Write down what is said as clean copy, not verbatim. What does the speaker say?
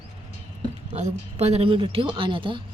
आता 15 मिनटं ठेवू आणि आता.